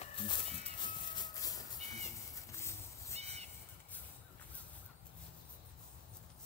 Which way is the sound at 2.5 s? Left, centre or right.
Centre.